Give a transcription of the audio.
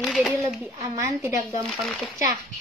Jadi lebih aman, tidak gampang pecah.